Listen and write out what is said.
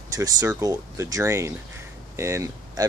to circle the drain. And